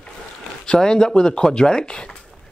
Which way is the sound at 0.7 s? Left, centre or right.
Centre.